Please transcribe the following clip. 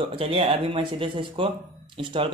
तो चलिए अभी मैं सीधे से इसको इंस्टॉल।